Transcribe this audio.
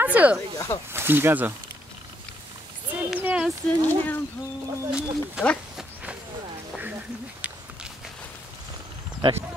छु। तिमी कहाँ छौ? शून्य शून्य।